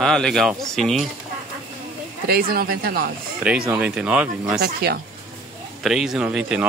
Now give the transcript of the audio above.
Ah, legal. Sininho. R$ 3,99. R$ 3,99? Não é? Tá aqui, ó. R$ 3,99.